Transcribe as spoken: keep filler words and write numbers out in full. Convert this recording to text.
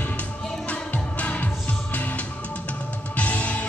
In the month of March.